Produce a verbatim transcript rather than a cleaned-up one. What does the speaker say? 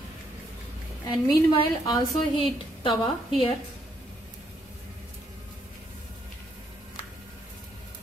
And meanwhile also heat tawa here.